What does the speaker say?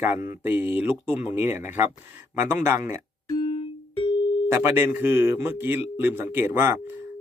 การตีลูกตุ้มตรงนี้เนี่ยนะครับ มันต้องดังเนี่ย แต่ประเด็นคือเมื่อกี้ลืมสังเกตว่า